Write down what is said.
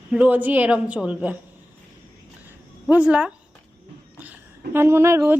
রোজই এরম চলবে, বুঝলা? এখন মনে হয় রোজ।